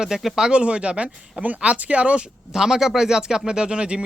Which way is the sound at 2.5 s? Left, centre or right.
Centre.